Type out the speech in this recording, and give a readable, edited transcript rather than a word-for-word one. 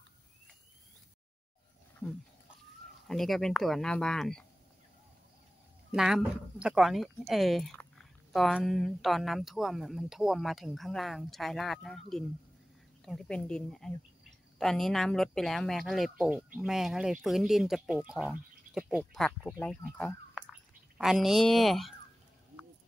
อันนี้ก็เป็นสวนหน้าบ้าน น้ำแต่ก่อนนี้ ตอนน้ำท่วมมันท่วมมาถึงข้างล่างชายลาดนะดิน ตรงที่เป็นดิน ตอนนี้น้ำลดไปแล้วแม่ก็เลยปลูก แม่ก็เลยฟื้นดินจะปลูกของ จะปลูกผักปลูกอะไรของเขา อันนี้